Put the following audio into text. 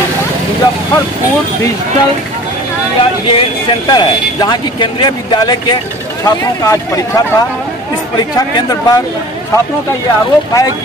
Muzaffarpur digital ये centre है जहां की केंद्रीय विद्यालय के छात्रों का आज परीक्षा था। इस परीक्षा केंद्र पर छात्रों का ये आरोप है कि।